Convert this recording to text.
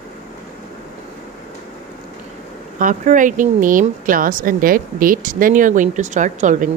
After writing name, class and date, then you are going to start solving.